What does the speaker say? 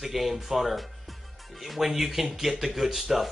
The game funner when you can get the good stuff.